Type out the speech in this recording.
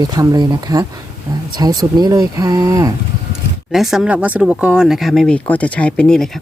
ทำเลยนะคะ ใช้สูตรนี้เลยค่ะ และสำหรับวัสดุอุปกรณ์นะคะแม่วีก็จะใช้เป็นนี่เลยค่ะ